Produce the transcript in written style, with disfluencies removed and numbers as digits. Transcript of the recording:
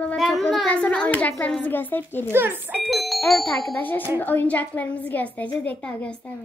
Topladıktan sonra oyuncaklarımızı gösterip geliyoruz. Dur sakın. Evet arkadaşlar, şimdi oyuncaklarımızı göstereceğiz. Yekta göster.